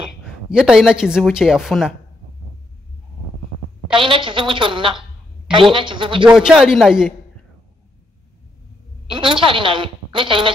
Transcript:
Ye talina kizibu kye yafuna? Talina kizibu kyonna, talina kizibu. Gw'okyali naye? Nkyali naye, naye talina.